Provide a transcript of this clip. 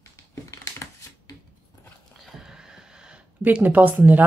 Bitni poslovni